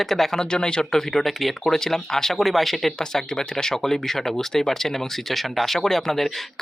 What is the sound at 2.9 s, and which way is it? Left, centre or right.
Speech, centre.